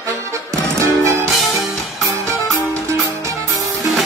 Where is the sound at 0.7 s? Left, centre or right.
Right.